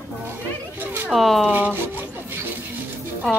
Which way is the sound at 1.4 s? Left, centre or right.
Right.